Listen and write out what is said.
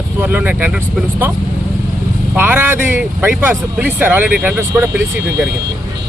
త్వరలోనే టెండర్స్ పిలుస్తాం. పారాది బైపాస్ పిలుస్తారు, ఆల్రెడీ టెండర్స్ కూడా పిలిచి జరిగింది.